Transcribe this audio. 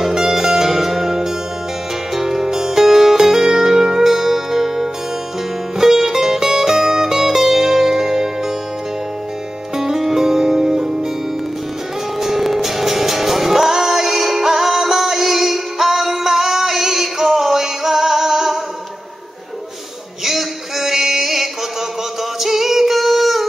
甘い甘い甘い恋はゆっくりことこと時間。